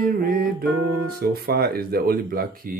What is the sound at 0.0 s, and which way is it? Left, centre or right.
Speech, right.